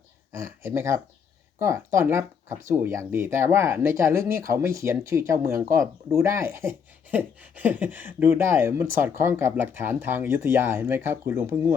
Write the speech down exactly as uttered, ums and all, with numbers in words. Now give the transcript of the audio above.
อ่าเห็นไหมครับ ก็ต้อนรับขับสู้อย่างดี แต่ว่าในจารึกนี้เขาไม่เขียนชื่อเจ้าเมืองก็ดูได้ ดูได้มันสอดคล้องกับหลักฐานทางอยุธยาเห็นไหมครับคุณหลวงพ่อง่ว